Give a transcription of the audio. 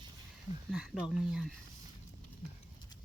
นะ ดอกหนึ่งยัง